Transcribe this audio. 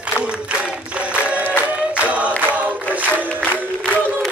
Vur tencere, çatal kaşık.